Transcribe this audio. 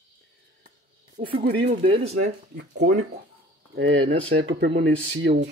O figurino deles, né, icônico, nessa época permanecia o